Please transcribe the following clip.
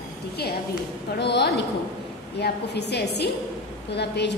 ठीक है, अभी पढ़ो और लिखो। ये आपको फिर से ऐसी पूरा पेज।